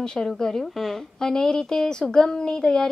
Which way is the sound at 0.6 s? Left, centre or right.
Centre.